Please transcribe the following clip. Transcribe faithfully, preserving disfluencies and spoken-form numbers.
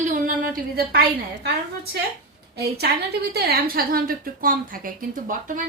অন্যান্য টিভিতে পাই না। এর কারণ হচ্ছে এই চায়না টিভিতে র্যাম সাধারণত একটু কম থাকে, কিন্তু বর্তমান।